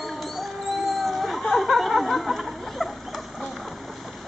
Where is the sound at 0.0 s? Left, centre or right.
Centre.